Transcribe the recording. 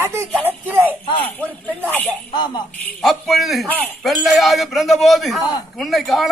களத்திலே ஒரு பெண்ணாக. ஆமா. அப்பொழுது வெள்ளையாக பிறந்த போது உன்னை காண.